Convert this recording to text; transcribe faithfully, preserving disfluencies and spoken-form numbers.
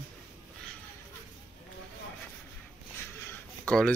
College.